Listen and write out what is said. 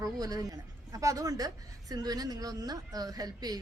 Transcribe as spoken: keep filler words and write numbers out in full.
പോലെ തന്നെയാണ്. അപ്പോൾ അതുകൊണ്ട് സിന്ധുവിനെ നിങ്ങളൊന്ന് ഹെൽപ്പ് ചെയ്യുക.